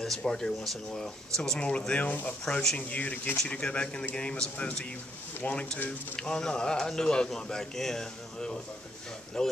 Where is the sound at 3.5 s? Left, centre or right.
Left.